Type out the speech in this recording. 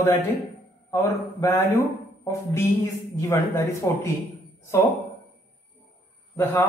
That our value of D is given, that is 40. So the